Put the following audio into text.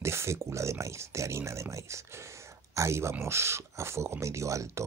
de fécula de maíz, de harina de maíz. Ahí vamos a fuego medio alto.